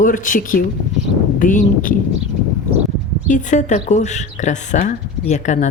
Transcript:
Горчиків, диньки. І це також краса, яка.